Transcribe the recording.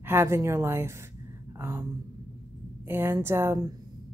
have in your life. And